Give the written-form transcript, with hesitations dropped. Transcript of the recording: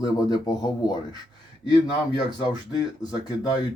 Не поговориш. І нам, як завжди, закидають.